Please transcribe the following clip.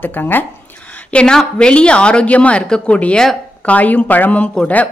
பார்த்துக்கங்க. ஏன்னா வெளியே ஆரோக்கியமா இருக்கக்கூடிய காயும் பழமும் கூட